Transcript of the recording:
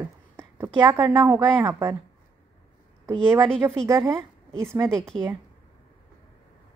तो क्या करना होगा यहाँ पर, तो ये वाली जो फिगर है इसमें देखिए।